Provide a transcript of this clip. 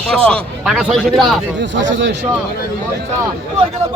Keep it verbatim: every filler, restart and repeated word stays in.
পাকা ছয়শো গ্রাম। ছয়শো।